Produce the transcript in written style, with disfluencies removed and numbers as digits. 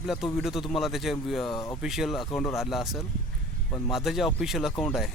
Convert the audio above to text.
आपला तो व्हिडिओ तो तुम्हाला त्याच्या ऑफिशियल अकाउंटवर आला असेल, पण माझं जे ऑफिशियल अकाउंट आहे.